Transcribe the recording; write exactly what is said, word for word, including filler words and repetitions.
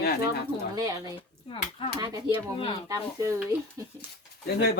ชอบหุงแล้วเลย หากระเทียมบ่มีตำซื้อ ยังเคย